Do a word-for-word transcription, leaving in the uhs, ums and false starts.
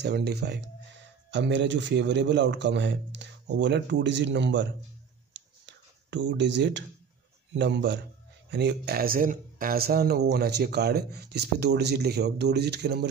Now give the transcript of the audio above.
Seventy five. अब मेरा जो फेवरेबल आउटकम है वो बोला two digit number, two digit number, यानी ऐसे ऐसा वो होना चाहिए कार्ड जिस पे दो डिजिट लिखे हो। अब दो डिजिट के नंबर।